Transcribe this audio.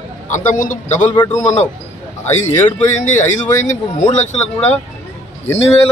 అంతకుముందు double bedroom అన్నావు, 5 7 పోయింది, 5 పోయింది, ఇప్పుడు 3 లక్షలకు కూడా ఎన్ని వేల.